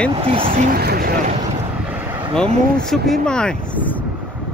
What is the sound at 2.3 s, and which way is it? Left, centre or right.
Speech, centre.